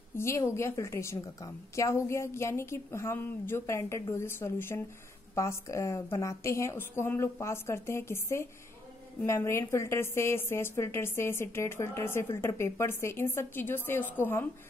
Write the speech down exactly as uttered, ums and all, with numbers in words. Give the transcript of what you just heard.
ये हो गया फिल्ट्रेशन का काम। क्या हो गया, यानी कि हम जो parenteral doses solution पास बनाते हैं उसको हम लोग पास करते हैं किससे, मेम्ब्रेन फिल्टर से, सेस फिल्टर से, सिट्रेट फिल्टर से, फिल्टर पेपर से, इन सब चीजों से उसको हम।